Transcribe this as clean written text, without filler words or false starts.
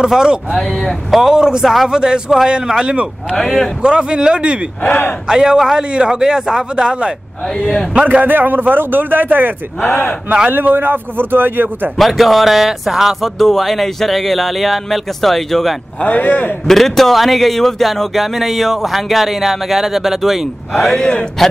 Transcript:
Faaruuq oo ururka saxaafadda ay isku hayaan Macallimow gorof in loo dhiibi ayaa waxaa la yidhi xogeyaha saxaafadda hadlaya. Marka haddii Cumar Faaruuq dawladda ay taageertay, Macallimow inuu afka furto waajib ay ku tahay. Marka hore saxaafaddu waa inay sharciga ilaaliyaan meel kastoo ay joogaan. Berrito aniga iyo wafdi aan hogaaminayo waxaan gaaraynaa magaalada Beledweyn.